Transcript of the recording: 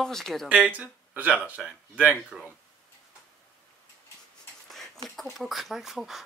Nog eens een keer dan. Eten, gezellig zijn. Denk erom. Die kop ook gelijk van.